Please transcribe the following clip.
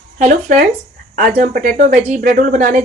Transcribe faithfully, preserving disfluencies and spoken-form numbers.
Hello friends, आज हम potato veggie bread roll बनाने।